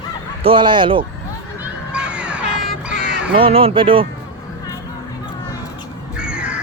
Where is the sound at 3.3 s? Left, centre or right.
Right.